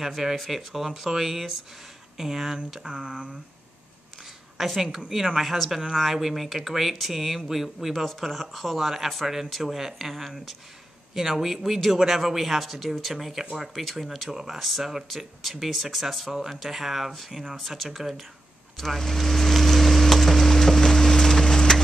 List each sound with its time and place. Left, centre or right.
0.0 s speech: centre
4.6 s a woman's voice: centre
17.6 s speech: centre
18.9 s wood: centre